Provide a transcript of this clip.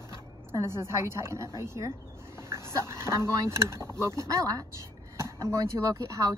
And this is how you tighten it right here. So I'm going to locate my latch. I'm going to locate how